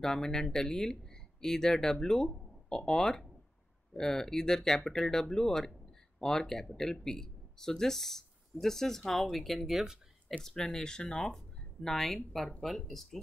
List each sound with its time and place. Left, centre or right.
0.0 s speech: centre
10.4 s speech: centre
11.3 s a sound: centre
12.5 s speech: centre